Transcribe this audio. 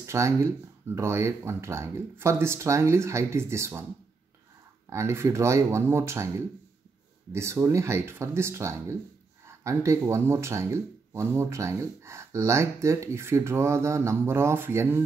Triangle, draw a one triangle. For this triangle is height is this one, and if you draw a one more triangle, this only height for this triangle, and take one more triangle, one more triangle, like that. If you draw the number of n.